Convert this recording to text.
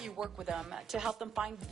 You work with them to help them find